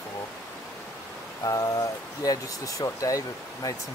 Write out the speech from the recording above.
Yeah, just a short day, but made some